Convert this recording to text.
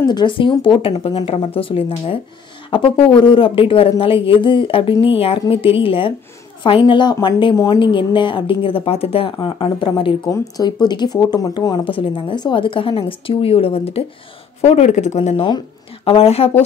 அந்த ட்ரெஸ்ஸையும் போட்டு அனுப்புங்கன்ற மாதிரி தான் சொல்லியிருந்தாங்க. அப்பப்போ ஒரு ஒரு அப்டேட் வரதுனால எது அப்படின்னு யாருக்குமே தெரியல. ஃபைனலாக மண்டே மார்னிங் என்ன அப்படிங்கிறத பார்த்து தான் அனுப்புகிற மாதிரி இருக்கும். ஸோ இப்போதைக்கு ஃபோட்டோ மட்டும் அனுப்ப சொல்லியிருந்தாங்க. ஸோ அதுக்காக நாங்கள் ஸ்டூடியோவில் வந்துட்டு ஃபோட்டோ எடுக்கிறதுக்கு வந்திருந்தோம். அவள் அழகாக போஸ்ட்.